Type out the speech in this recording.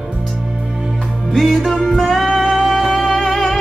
Be the man.